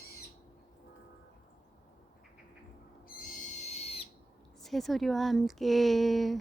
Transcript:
새소리와 함께.